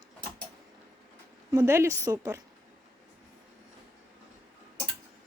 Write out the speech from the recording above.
Моделі супер.